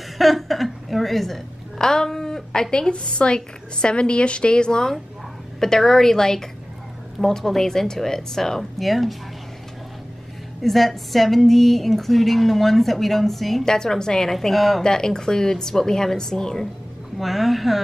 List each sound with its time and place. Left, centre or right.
0.2 s chuckle: centre
1.8 s a woman's voice: centre
10.6 s speech: centre
13.7 s speech: centre
14.3 s speech: centre
14.8 s speech: centre
17.2 s speech: centre